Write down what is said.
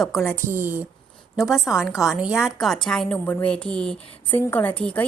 กับกลที นภสรขออนุญาตกอดชายหนุ่มบนเวที ซึ่งกลทีก็